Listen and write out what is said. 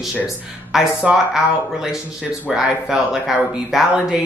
I sought out relationships where I felt like I would be validated.